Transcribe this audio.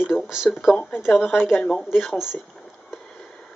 Et donc ce camp internera également des Français.